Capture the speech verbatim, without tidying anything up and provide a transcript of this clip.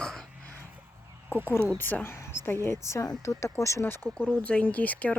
Кукурудза, здається. Тут також у нас кукурудза, індійський.